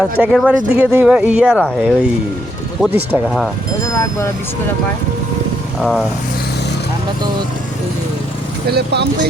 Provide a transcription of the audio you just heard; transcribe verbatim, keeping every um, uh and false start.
ট্যাকের বাড়ির দিকে দেখি ইয়া রাহে ওই পঁচিশ টাকা। হ্যাঁ। ওই জন্য একবার বিশ করে পায়। আহ, আমরা তো ওই যে তাহলে পাম্পে।